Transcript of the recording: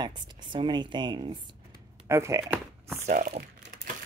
Next, so many things. Okay, so.